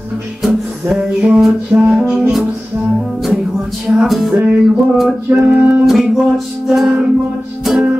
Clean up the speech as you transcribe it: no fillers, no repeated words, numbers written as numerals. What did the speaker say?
They watch us, they watch us, they watch us, we watch them.